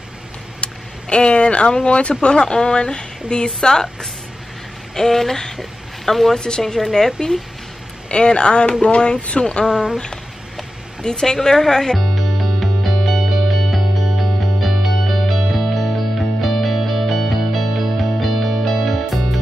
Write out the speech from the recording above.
And I'm going to put her on these socks, and I'm going to change her nappy, and I'm going to detangle her hair.